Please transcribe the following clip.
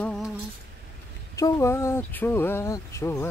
좋아 좋아 좋아.